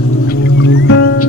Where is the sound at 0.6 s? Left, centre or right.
Left.